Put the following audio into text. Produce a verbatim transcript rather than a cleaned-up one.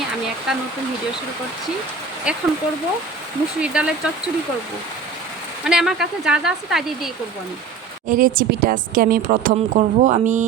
আমি একটা নতুন ভিডিও শুরু করছি। এখন করব মুসুরির ডালের চচ্চড়ি করব। মানে আমার কাছে যা যা আছে তাই দিয়ে দিয়ে করবো আমি। এই রেসিপিটা আজকে আমি প্রথম করব। আমি।